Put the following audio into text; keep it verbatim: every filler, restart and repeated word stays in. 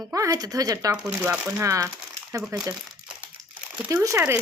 का ह्याच्यात ह्याच्यात टाकून देऊ आपण. हा, हे बघ ह्याच्यात. किती हुशार आहे.